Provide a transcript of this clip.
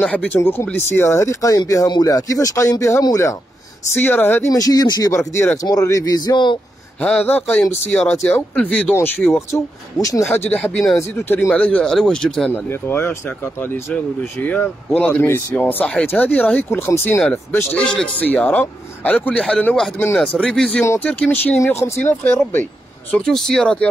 أنا حبيت نقول لكم بلي السيارة هذه قايم بها مولاها. كيفاش قايم بها مولاها؟ السيارة هذه ماشي يمشي برك direct مور ال révision، هذا قايم بالسيارة تاعو، ال vidange في وقته. واش الحاجة اللي حبينا نزيدو تريم على واش جبتها لنا؟ Nettoyage تاع catalyseur و l'EGR. و l'admission، صحيت. هذه راهي كل 50,000 باش تعيش لك السيارة. على كل حال أنا واحد من الناس ال révision moteur كي مشيني 150,000 خير ربي، surtout السيارات.